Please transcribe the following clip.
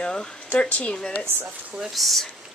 13 minutes of clips.